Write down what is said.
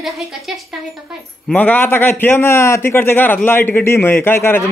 आहे का चेष्टा आहे का काय? मग आता काय फॅन तिकडच्या घरात लाईट का डीम आहे, काय करायचं?